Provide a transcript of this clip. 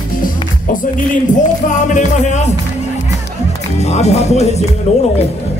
Og så en lille importvare, mine damer og herrer. Ah, du har boet i Helsingør nogle år.